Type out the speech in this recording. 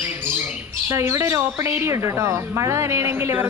ഇവിടെ ഒരു open area ഉണ്ട് കേട്ടോ. മഴ നനയണമെങ്കിൽ.